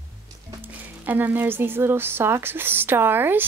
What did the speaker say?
And then there's these little socks with stars.